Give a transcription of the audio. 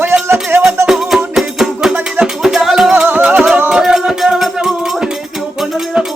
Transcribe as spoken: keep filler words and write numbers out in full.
కోయల్ల దేవతవు నీకు కొండ మీద పూజలు. కోయల్ల దేవతవు నీకు కొండ మీద.